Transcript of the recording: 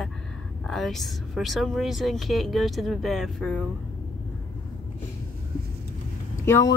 I, for some reason, can't go to the bathroom. Y'all.